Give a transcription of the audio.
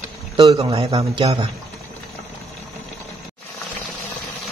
Tươi còn lại vào mình cho vào.